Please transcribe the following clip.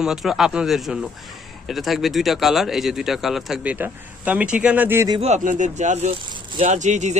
শুধুমাত্র আপনাদের জন্য। এটা থাকবে দুইটা কালার, এই যে দুইটা কালার থাকবে এটা। তো আমি ঠিকানা দিয়ে দিব আপনাদের, যার যার যেই ডিজাইন।